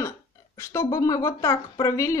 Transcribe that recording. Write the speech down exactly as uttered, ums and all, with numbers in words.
Чтобы мы вот так провели.